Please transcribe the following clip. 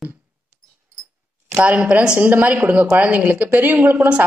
பாருங்க ஃப்ரெண்ட்ஸ், இந்த மாதிரி கொடுங்க குழந்தைங்களுக்கு, பெரியவங்களுக்கு கூட.